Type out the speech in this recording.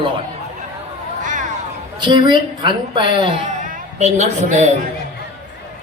ลอด ชีวิตผันแปรเป็นนักแสดง